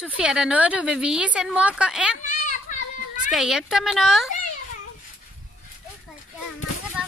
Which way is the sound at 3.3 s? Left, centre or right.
Centre.